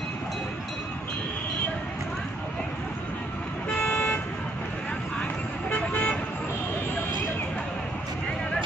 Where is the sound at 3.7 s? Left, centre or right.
Left.